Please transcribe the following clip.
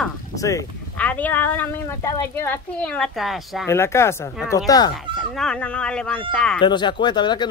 Sí. Adiós, ahora mismo estaba yo aquí en la casa. ¿En la casa? ¿Acostada? No, en la casa. No, no, no, a levantar. Usted no se acuesta, ¿verdad que no?